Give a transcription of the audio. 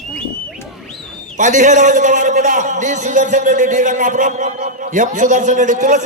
17వ జత వారు కూడా D Sudarshan Reddy D Rangapuram, M Sudarshan Reddy Tulasi.